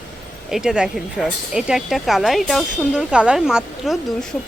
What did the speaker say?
এটা দেখেন ভিউয়ার্স, এটা একটা কালার, এটাও সুন্দর কালার, মাত্র 200।